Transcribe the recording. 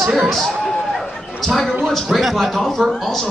Serious. Tiger Woods, great black golfer, also.